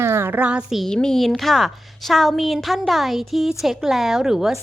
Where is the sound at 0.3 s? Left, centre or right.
Right.